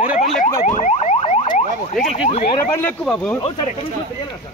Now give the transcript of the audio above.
వేరే బండ్లు ఎక్కు బాబు, వేరే బండ్లు ఎక్కు బాబు.